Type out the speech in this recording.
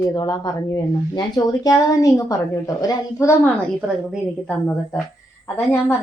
ചെയ്തോളാൻ പറഞ്ഞു എന്ന് ഞാൻ ചോദിക്കാതെ തന്നെ ഇങ്ങ് പറഞ്ഞു കേട്ടോ. ഒരു അത്ഭുതമാണ് ഈ പ്രകൃതി എനിക്ക് തന്നത് കേട്ടോ. അതാ ഞാൻ.